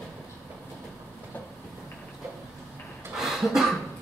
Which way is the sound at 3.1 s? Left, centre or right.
Centre.